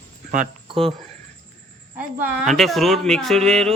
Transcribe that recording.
పట్టుకో. అది అంటే ఫ్రూట్ మిక్స్డ్ వేరు.